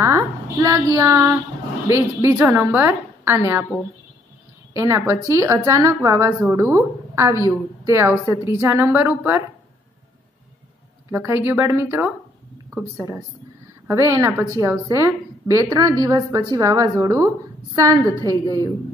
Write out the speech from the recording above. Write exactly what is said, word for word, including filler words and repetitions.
લાગ્યા. બીજો નંબર આને આપો. એના પછી અચાનક વાવાઝોડું આવ્યું, તે આવશે ત્રીજા નંબર ઉપર. લખાઈ ગયું બાળ મિત્રો? ખૂબ સરસ. હવે એના પછી આવશે બે ત્રણ દિવસ પછી વાવાઝોડું શાંત થઈ ગયું.